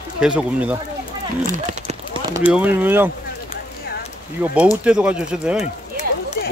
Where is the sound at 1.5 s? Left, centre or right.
Right.